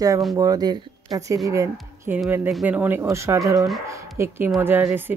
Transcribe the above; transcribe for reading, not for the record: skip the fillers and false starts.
এবং বড়দের কাছে দিবেন, খেয়ে নেবেন, দেখবেন অনেক অসাধারণ একটি মজার রেসিপি।